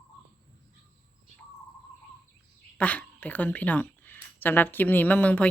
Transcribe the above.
ไปก่อนพี่น้อง สำหรับคลิปนี้มาเมืองพอ